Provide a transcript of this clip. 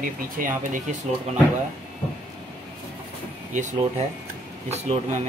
ये पीछे यहाँ पे देखिए स्लॉट बना हुआ है, ये स्लॉट है, इस स्लॉट में हमें।